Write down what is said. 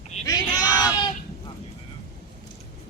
นิ่งครับ